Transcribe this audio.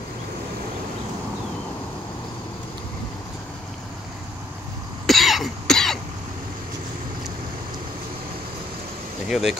And here they